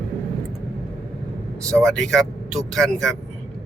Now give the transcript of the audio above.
สวัสดีครับทุกท่านครับ